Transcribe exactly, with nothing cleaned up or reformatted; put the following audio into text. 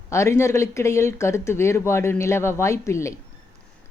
அறிஞர்களுக்கிடையில் கருத்து வேறுபாடு நிலவ வாய்ப்பில்லை.